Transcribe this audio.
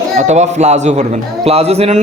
অথবা প্লাজো পরবেন। প্লাজো চিনেন?